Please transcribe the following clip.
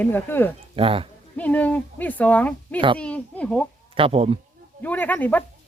ก็คือ มีหนึ่งมีสองมี ครับ สี่มีหก ครับผม อยู่ในขั้นนี้บัด